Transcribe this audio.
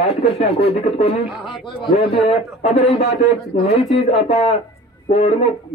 बात करते हैं, कोई दिक्कत को नहीं, वो भी है। अब रही बात एक नई चीज आपा।